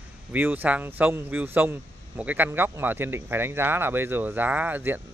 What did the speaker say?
View sang sông, view sông, một cái căn góc mà Thiên Định phải đánh giá là bây giờ giá diện.